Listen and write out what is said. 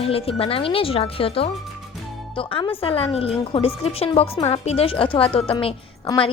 પહેલેથી બનાવીને જ રાખ્યો હતો. તો આ મસાલાની લિંક હું ડિસ્ક્રિપ્શન બોક્સમાં આપી દઈશ અથવા તો તમે અમારી